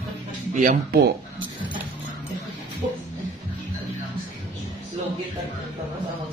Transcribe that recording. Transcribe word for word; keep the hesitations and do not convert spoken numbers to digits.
Yan po. Lugit.